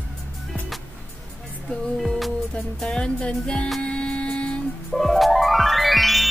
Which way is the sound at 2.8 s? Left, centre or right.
Centre.